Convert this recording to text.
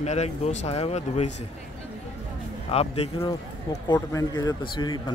मेरा एक दोस्त आया हुआ दुबई से, आप देख रहे हो वो कोट पहन के जो तस्वीर बना।